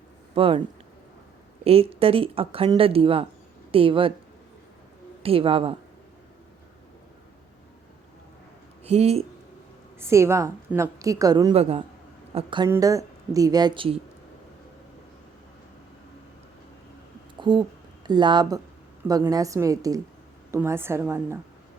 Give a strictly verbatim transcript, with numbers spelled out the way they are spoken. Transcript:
पण एक तरी अखंड दिवा तेवत ठेवावा. ही सेवा नक्की करून बघा. अखंड दिव्याची खूप लाभ बघण्यास मिळतील तुम्हा सर्वांना.